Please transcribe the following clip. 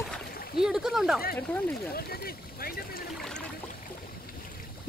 നീ എടുക്കുന്നുണ്ടോ? എടുത്തോണ്ടിരിക്കുവാ.